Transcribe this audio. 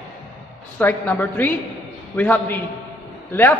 Strike number 3, we have the left.